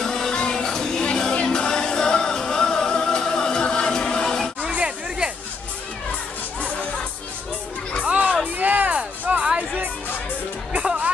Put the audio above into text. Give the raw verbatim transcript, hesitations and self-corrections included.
Do it again, do it again. Oh yeah! Go Isaac! Go.